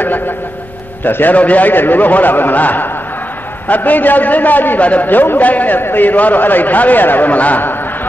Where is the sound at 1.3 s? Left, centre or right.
Left.